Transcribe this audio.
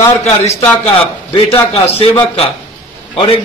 का, रिश्ता का, बेटा का, सेवक का। और एक।